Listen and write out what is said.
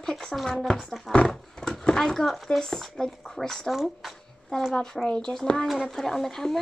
Pick some random stuff out. I got this like crystal that I've had for ages. Now I'm going to put it on the camera.